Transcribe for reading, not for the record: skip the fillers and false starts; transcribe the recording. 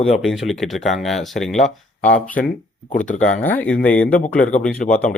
அப்படின்னு சொல்லி கேட்டிருக்காங்க. சரிங்களா? ஆப்ஷன் கொடுத்துருக்காங்க. இந்த எந்த புக்கில் இருக்குது அப்படின்னு சொல்லி பார்த்தோம்.